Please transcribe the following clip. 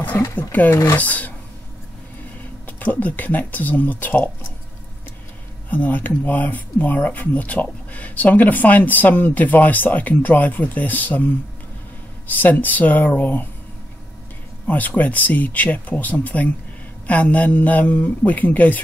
I think the go is to put the connectors on the top, and then I can wire up from the top. So I'm going to find some device that I can drive with this, some sensor or I2C chip or something, and then we can go through.